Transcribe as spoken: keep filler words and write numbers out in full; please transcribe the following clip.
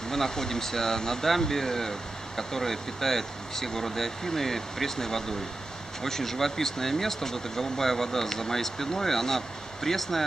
Мы находимся на дамбе, которая питает все города Афины пресной водой. Очень живописное место, вот эта голубая вода за моей спиной, она пресная.